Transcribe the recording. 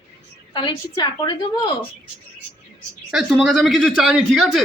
তাহলে একটু চা করে দেবো? এই, তোমার কাছে আমি কিছু চাইনি, ঠিক আছে?